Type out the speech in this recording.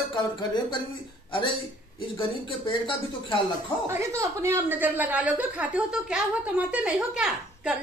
गरीब गरीब, अरे इस गरीब के पेट का भी तो ख्याल रखो। अरे तो अपने आप नजर लगा लोगे, खाते हो तो क्या हुआ, कमाते नहीं हो क्या? कर।